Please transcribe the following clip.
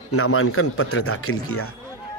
नामांकन पत्र दाखिल किया।